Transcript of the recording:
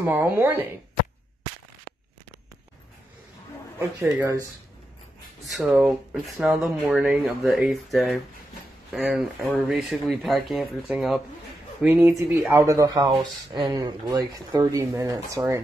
Tomorrow morning. Okay, guys. So, it's now the morning of the 8th day, and we're basically packing everything up. We need to be out of the house in like 30 minutes right